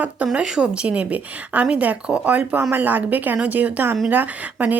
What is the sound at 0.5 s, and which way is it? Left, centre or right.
Speech, centre.